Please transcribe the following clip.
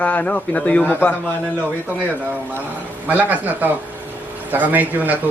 Ano, pinatuyo mo pa. Nakakasama ng loob. Ito ngayon, oh, malakas na to. Saka medyo.